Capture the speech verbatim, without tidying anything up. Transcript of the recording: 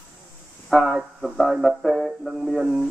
អាចសម្ដែងមតិនិងមាន។